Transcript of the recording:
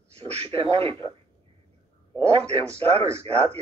Srušite monitor. Ovde u staroj zgradi.